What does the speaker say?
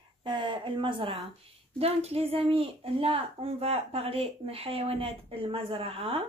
المزرعة. Donc les amis, là on va parler من حيوانات المزرعة.